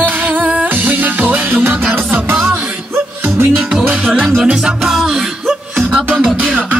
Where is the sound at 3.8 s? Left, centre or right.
Right.